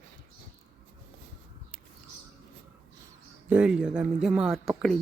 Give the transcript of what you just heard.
જોઈ લ્યો તમે, જમાવટ પકડી.